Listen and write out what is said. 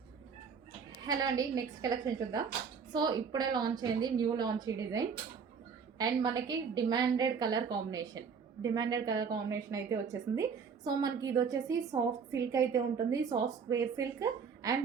Hello అండి, next collection చూద్దాం. So ఇప్పుడే లాంచ్ అయింది, న్యూ లాంచ్ ఈ డిజైన్. అండ్ మనకి demanded colour combination అయితే వచ్చేసింది. సో మనకి ఇది వచ్చేసి సాఫ్ట్ సిల్క్ అయితే ఉంటుంది, soft square silk and.